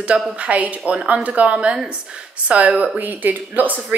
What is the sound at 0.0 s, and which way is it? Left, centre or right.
Speech, right.